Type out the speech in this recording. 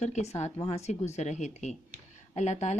के साथ वहाँ से गुजर रहे थे। अल्लाह ताला।